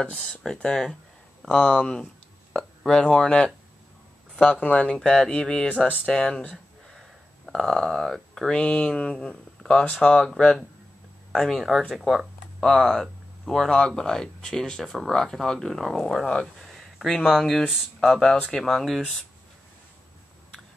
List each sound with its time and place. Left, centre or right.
0.0 s speech: centre
4.9 s speech: centre
7.0 s a sound: centre
8.4 s speech: centre